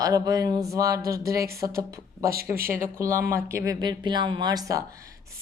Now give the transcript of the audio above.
Arabanız vardır, direkt satıp başka bir şeyde kullanmak gibi bir plan varsa.